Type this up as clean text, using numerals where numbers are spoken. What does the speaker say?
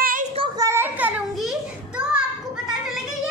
इसको कलर करूंगी तो आपको पता चलेगा। ये।